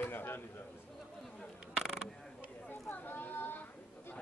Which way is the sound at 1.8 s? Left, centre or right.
Centre.